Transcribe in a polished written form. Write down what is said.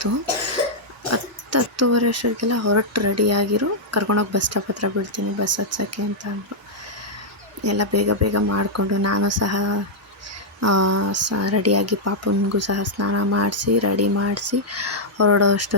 10, 10:30 ಅಷ್ಟೊತ್ತಿಗೆಲ್ಲ ಹೊರಟು ರೆಡಿಯಾಗಿರು, ಕರ್ಕೊಂಡೋಗಿ bus stop ಹತ್ರ ಬಿಡ್ತೀನಿ ಬಸ್ ಹತ್ಸೋಕ್ಕೆ ಅಂತ ಅಂದರು. ಎಲ್ಲ ಬೇಗ ಬೇಗ ಮಾಡಿಕೊಂಡು ನಾನು ಸಹ ರೆಡಿಯಾಗಿ ಪಾಪನಿಗೂ ಸಹ ಸ್ನಾನ ಮಾಡಿಸಿ ರೆಡಿ ಮಾಡಿಸಿ ಹೊರಡೋ.